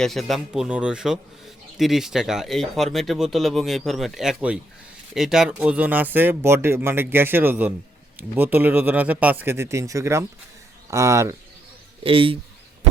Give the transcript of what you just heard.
গ্যাসের দাম 1530 টাকা। এই ফরম্যাটের বোতল এবং এই ফরম্যাট একই। এটার ওজন আছে বডি মানে গ্যাসের ওজন, বোতলের ওজন আছে 5 কেজি 300 গ্রাম। আর এই